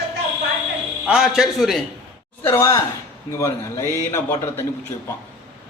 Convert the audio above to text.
ஆ சரி சூரி தருவான். இங்கே பாருங்க, லைனாக பாட்டில் தண்ணி பிடிச்சி வைப்பான்.